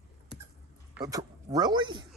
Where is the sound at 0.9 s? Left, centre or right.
Centre.